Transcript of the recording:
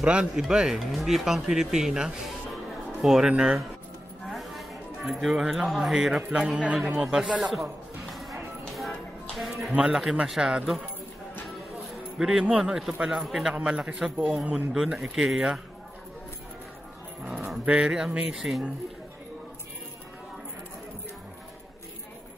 Brand iba eh, hindi pang Pilipinas. Foreigner. Medyo ano lang, mahirap lang lumabas. Malaki masyado. Biri mo, no, ito pala ang pinakamalaki sa buong mundo na IKEA. Very amazing.